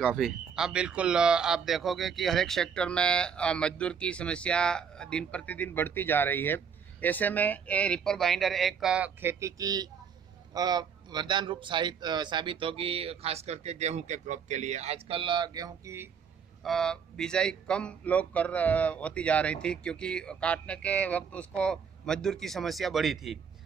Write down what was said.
काफ़ी। हाँ बिल्कुल, आप देखोगे कि हर एक सेक्टर में मजदूर की समस्या दिन प्रतिदिन बढ़ती जा रही है। ऐसे में ये रिपर बाइंडर एक खेती की वरदान रूप साबित होगी, खास करके गेहूं के क्रॉप के लिए। आजकल गेहूं की बिजाई कम लोग कर होती जा रही थी, क्योंकि काटने के वक्त उसको मजदूर की समस्या बढ़ी थी।